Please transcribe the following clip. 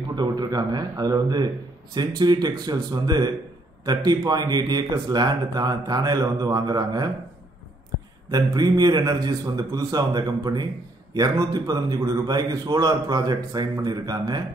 இன்புட்டை விட்டுருக்காங்க. அதில் வந்து செஞ்சுரி டெக்ஸ்டைல்ஸ் வந்து 30.8 ஏக்கர்ஸ் லேண்ட் தானேல வந்து வாங்குறாங்க. தென் ப்ரீமியர் எனர்ஜிஸ் வந்து புதுசாக வந்த கம்பெனி 215 கோடி ரூபாய்க்கு solar project sign பண்ணியிருக்காங்க.